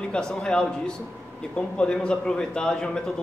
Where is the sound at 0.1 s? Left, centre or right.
Centre.